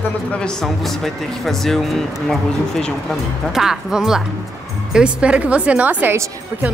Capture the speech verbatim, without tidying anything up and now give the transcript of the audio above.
Tá no travessão, você vai ter que fazer um, um arroz e um feijão pra mim, tá? Tá, vamos lá. Eu espero que você não acerte, porque eu